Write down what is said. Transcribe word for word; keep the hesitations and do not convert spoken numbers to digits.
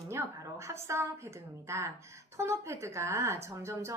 바로 합성 패드입니다. 토너 패드가 점점점.